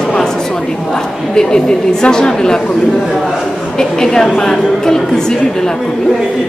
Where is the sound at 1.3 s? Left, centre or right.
Centre.